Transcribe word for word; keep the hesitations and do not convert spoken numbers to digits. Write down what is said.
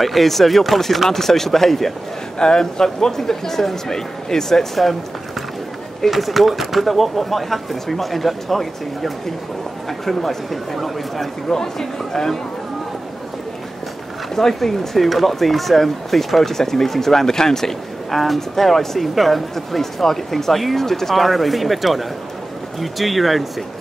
Is uh, your policies on antisocial behaviour. Um, like one thing that concerns me is that um, is that, your, that what, what might happen is we might end up targeting young people and criminalising people who've not really done anything wrong. Um, because I've been to a lot of these um, police priority setting meetings around the county, and there I've seen um, the police target things like just You are a gathering. Prima donna. You do your own thing.